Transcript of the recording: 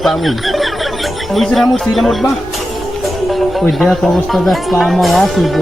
পাবো। মুই যেরাম উঠছি এরাম উঠবা। ওই দেখ অবস্থা দেখ, পা মা আছে।